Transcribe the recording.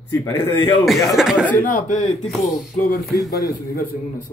Sí, parece de ya. Funcionaba, pe, tipo Cloverfield, varios universos en uno solo.